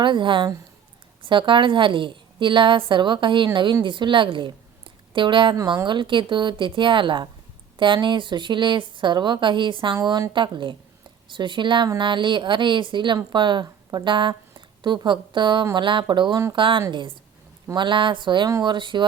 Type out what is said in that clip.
सकाळ झाली. तिला सर्व काही नवीन दिसू लागले. तेवढ्यात मंगलकेतू तेथे आला. त्याने सुशीलेस सर्व काही सांगून टाकले. सुशीला म्हणाली, अरे स्त्रीलंपटा, तू फक्त मला पळवून का आणलेस? मला स्वयंवराशिवाय.